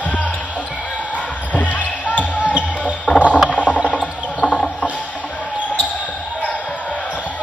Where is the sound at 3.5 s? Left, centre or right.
Left.